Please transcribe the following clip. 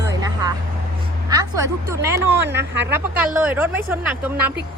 เลยนะคะ อาร์คสวยทุกจุดแน่นอนนะคะ รับประกันเลยรถไม่ชนหนักจมน้ำพลิก